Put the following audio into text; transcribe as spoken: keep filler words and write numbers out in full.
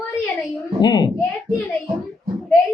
எமோரியனையும் ம். ஏத்தியனையும்.